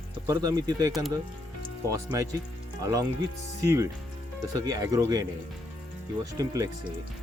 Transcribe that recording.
तर परत आम्ही तिथं एखादं फॉस magic along with seaweed, जसं की ॲग्रोगेन आहे किंवा स्टिम्प्लेक्स आहे.